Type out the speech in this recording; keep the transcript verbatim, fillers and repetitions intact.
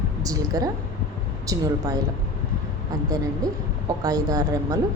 జీలకర్ర, చిన్నులపాయలు, అంతేనండి. ఒక ఐదు ఆరు రెమ్మలు.